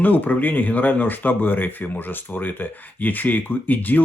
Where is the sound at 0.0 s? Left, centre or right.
Left.